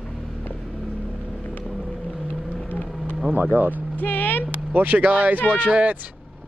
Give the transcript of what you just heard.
Oh my God. Tim! Watch it, guys, watch it!